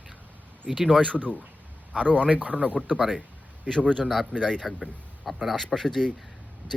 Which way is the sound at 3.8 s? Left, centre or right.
Centre.